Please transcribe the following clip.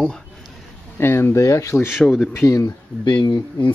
And they actually show the pin being